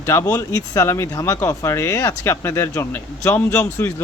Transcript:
Double Eid সালামি ধামাকা অফারে আজকে আপনাদের জন্য জমজম সুইচ।